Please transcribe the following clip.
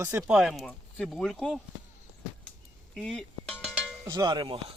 Засипаємо цибульку і жаримо.